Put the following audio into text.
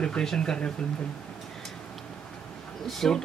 Preparation कर रहे हैं फिल्म के लिए? शूट।